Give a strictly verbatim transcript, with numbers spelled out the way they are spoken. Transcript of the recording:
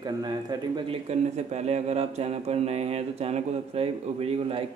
करना है। सेटिंग पर क्लिक करने से पहले अगर आप चैनल पर नए हैं तो चैनल को सब्सक्राइब और वीडियो को लाइक।